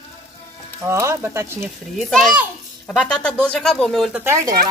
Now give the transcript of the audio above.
Ó, batatinha frita. Mas a batata doce já acabou, meu olho tá até ardendo.